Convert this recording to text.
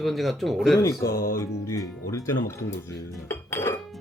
본 지가 좀 오래됐어. 그러니까 이거 우리 어릴 때나 먹던 거지.